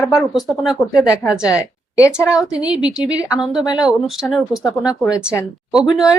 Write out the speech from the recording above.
বারবার উপস্থাপনা করতে দেখা যায়। এছাড়াও তিনি বিটিভির আনন্দমেলা অনুষ্ঠানের উপস্থাপনা করেছেন। অভিনয়ের।